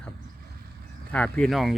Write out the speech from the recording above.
ครับ ถ้าพี่น้อง